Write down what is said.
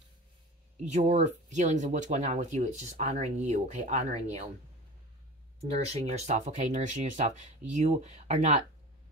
Your feelings and what's going on with you. It's just honoring you, okay? Honoring you. Nourishing yourself, okay? Nourishing yourself. You are not